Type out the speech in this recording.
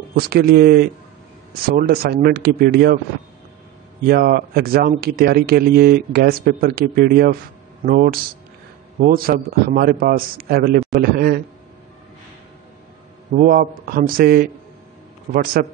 उसके लिए solved assignment की पीडीएफ या एग्ज़ाम की तैयारी के लिए गैस पेपर की पीडीएफ, नोट्स, वो सब हमारे पास अवेलेबल हैं। वो आप हमसे व्हाट्सएप।